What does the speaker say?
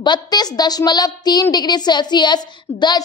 32.3 degree Celsius दर्ज।